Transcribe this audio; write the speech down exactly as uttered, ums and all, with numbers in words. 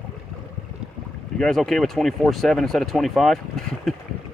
You guys okay with twenty-four seven instead of twenty-five?